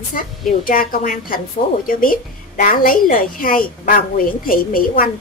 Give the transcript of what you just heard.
Sát điều tra Công an thành phố Hồ cho biết đã lấy lời khai bà Nguyễn Thị Mỹ Oanh.